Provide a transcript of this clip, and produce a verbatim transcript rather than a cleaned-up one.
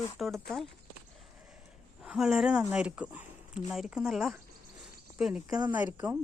ഇട്ട് കൊടുത്താൽ വളരെ നന്നായിരിക്കും. നന്നായിരിക്കും എന്നല്ല, ഇപ്പം എനിക്ക് നന്നായിരിക്കും.